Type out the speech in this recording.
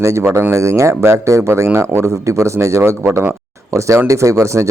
Button இருக்குதுங்க. Back tyre பார்த்தீங்கன்னா ஒரு 50% அளவுக்கு பட்டன், ஒரு 75%